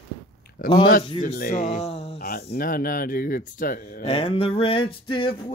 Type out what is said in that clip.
Mustardly. Sauce. No, dude. It's And the ranch dip.